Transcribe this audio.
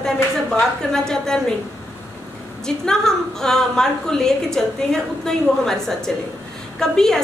है, मेरे साथ बात करना चाहता है। नहीं, जितना हम मर्द को लेके चलते हैं, उतना ही वो हमारे साथ चलेगा। कभी।